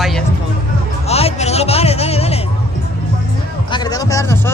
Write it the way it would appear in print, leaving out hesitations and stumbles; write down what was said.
Ay, esto. Ay, pero no lo pares, dale, dale. Ah, que le tenemos que dar nosotros.